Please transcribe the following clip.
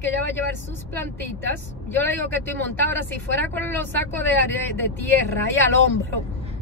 Que ella va a llevar sus plantitas. Yo le digo que estoy montada. Ahora, si fuera con los sacos de tierra ahí al hombro.